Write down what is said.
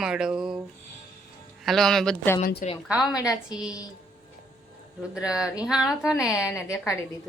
મળો. હાલો, અમે બધા મંચુરિયન ખાવા માંડ્યા છીએ. રુદ્ર રિહાણો હતો ને, એને દેખાડી દીધું.